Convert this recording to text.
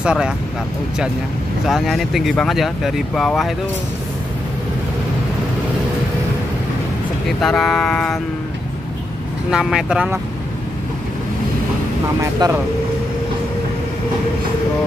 Besar ya hujannya. Soalnya ini tinggi banget ya, dari bawah itu sekitaran 6 meteran lah, 6 meter.